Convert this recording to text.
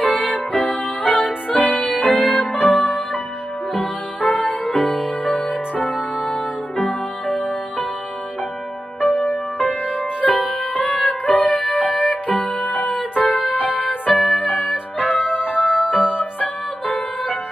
Sleep on, my little one. The cricket as it moves along.